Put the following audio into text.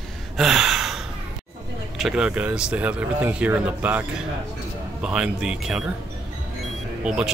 Check it out, guys. They have everything here in the back behind the counter. Whole bunch